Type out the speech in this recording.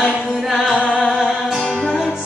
I put out my